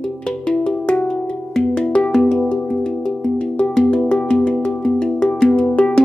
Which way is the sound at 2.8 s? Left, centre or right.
Centre.